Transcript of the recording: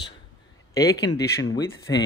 Air conditioned with fan.